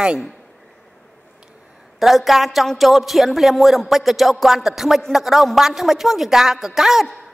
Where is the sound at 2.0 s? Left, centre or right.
Centre.